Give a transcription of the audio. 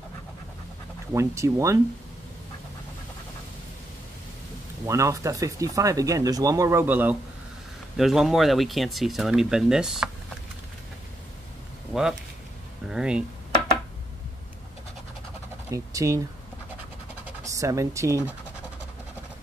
21. One off the 55. Again, there's one more row below. There's one more that we can't see, so let me bend this. Up. All right. 18, 17,